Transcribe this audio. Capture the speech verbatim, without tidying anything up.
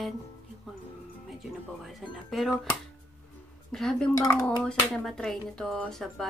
Medyo nabawasan na. Pero, grabe ang bango. Sana matry nyo to sa